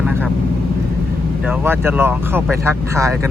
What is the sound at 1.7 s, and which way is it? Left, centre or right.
Speech, centre.